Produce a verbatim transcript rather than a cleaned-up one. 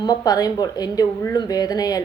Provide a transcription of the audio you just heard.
ഉമ്മ പറയുമ്പോൾ എന്റെ ഉള്ളും വേദനയാൽ.